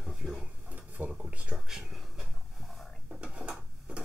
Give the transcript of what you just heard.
Of your follicle destruction.